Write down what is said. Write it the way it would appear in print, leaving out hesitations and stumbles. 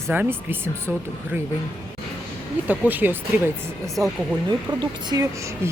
Замість 800 гривень. І також є острівець з алкогольною продукцією.